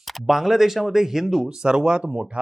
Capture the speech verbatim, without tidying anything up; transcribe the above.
बांगलादेशामध्ये हिंदू सर्वात मोठा.